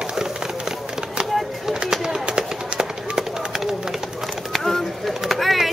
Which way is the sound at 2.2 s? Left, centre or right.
Right.